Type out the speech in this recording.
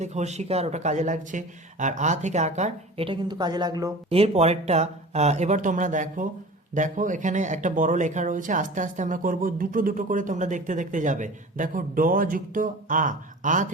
থেকে হস্যিকার, ওটা কাজে লাগছে, আর আ থেকে আকার, এটা কিন্তু কাজে লাগলো। এর পরেরটা এবার তোমরা দেখো, দেখো এখানে একটা বড় লেখা রয়েছে, আস্তে আস্তে আমরা করব, দুটো দুটো করে তোমরা দেখতে দেখতে যাবে। দেখো ড যুক্ত আ, আ।